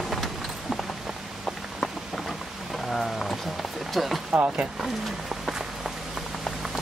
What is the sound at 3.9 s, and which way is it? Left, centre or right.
Speech, centre.